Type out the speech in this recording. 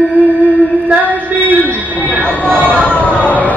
النبي.